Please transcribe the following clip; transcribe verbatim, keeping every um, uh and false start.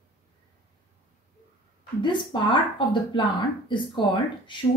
This part of the plant is called shoot.